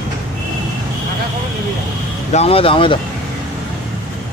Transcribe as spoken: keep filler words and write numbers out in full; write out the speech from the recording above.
দাও আমায় দাও, আমায় দাও।